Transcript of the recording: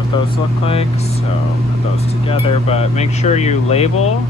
What those look like, so put those together, but make sure you label.